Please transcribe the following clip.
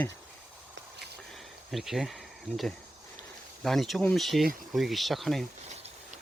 이렇게 이제 난이 조금씩 보이기 시작하네요.